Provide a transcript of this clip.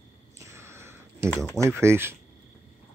Here you go, white face.